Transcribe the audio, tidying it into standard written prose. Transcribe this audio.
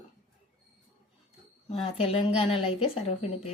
మా తెలంగాణలో అయితే సర్వపిండి.